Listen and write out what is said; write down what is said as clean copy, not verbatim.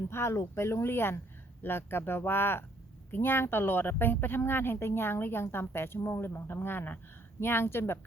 พาลูกไปโรงเรียน แล้วก็แบบว่าก็ย่างตลอดอะไปทำงานแห่งแต่ย่างเลยอย่างต่ำ8 ชั่วโมงเลยหมองทำงานนะย่างจนแบบ